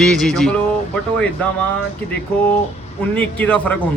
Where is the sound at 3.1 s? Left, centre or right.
Centre.